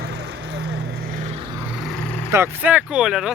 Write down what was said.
Так, все, Коля.